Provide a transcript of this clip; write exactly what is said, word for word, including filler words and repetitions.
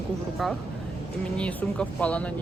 В руках, і мені сумка впала на.